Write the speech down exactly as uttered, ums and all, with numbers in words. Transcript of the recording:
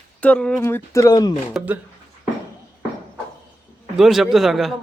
तर मित्रांनो, शब्द, दोन शब्द सांगा.